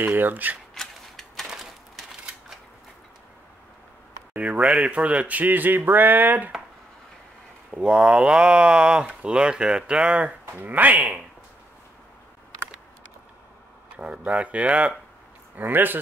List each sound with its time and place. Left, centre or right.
0.0 s speech: right
0.7 s a sound: centre
4.3 s speech: right
4.6 s speech: centre
4.9 s speech: right
7.7 s speech: centre
10.6 s speech: right
11.0 s speech: centre
13.9 s speech: centre
15.5 s speech: right